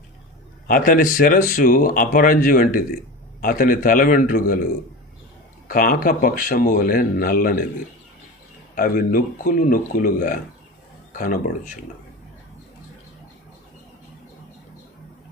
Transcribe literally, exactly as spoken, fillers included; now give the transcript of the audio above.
అతని శిరస్సు అపరంజి వంటిది, అతని తల వెంట్రుకలు కాకపక్షము వలె నల్లనివి, అవి నొక్కులు నొక్కులుగా కనబడుచున్నవి.